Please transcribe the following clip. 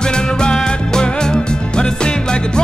Been in the right world, but it seems like it.